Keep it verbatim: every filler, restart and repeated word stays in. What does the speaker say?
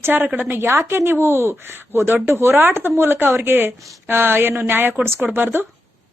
ವಿಚಾರಗಳನ್ನ ಯಾಕೆ ನೀವು ದೊಡ್ಡ ಹೋರಾಟದ ಮೂಲಕ ಅವ್ರಿಗೆ ಆ, ಏನು ನ್ಯಾಯ ಕೊಡಿಸ್ಕೊಡ್ಬಾರ್ದು?